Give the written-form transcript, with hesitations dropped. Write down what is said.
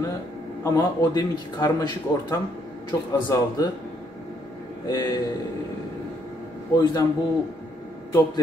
Ama o deminki karmaşık ortam çok azaldı. O yüzden bu Doppler.